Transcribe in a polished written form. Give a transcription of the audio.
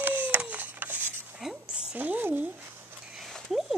I don't see any. Me.